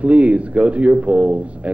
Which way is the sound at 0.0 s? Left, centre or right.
Right.